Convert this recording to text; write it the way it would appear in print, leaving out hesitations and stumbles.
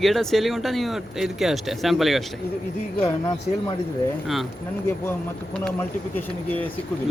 ಗಿಡ ಸೇಲಿಗೆ ಉಂಟಾ ನೀವು ಇದಕ್ಕೆ ಅಷ್ಟೇ, ಸ್ಯಾಂಪಲಿಗೆ ಅಷ್ಟೇ? ಇದು ಈಗ ನಾನು ಸೇಲ್ ಮಾಡಿದರೆ ನನಗೆ ಮತ್ತೆ ಪುನಃ ಮಲ್ಟಿಪ್ಲಿಕೇಶನ್ಗೆ ಸಿಕ್ಕುದಿಲ್ಲ.